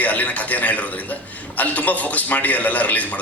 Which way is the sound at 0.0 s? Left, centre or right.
Left.